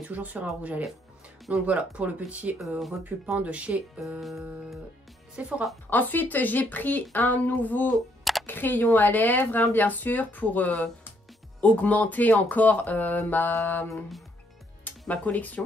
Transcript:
Toujours sur un rouge à lèvres. Donc voilà pour le petit repulpant de chez Sephora. Ensuite, j'ai pris un nouveau crayon à lèvres, hein, bien sûr, pour augmenter encore ma collection.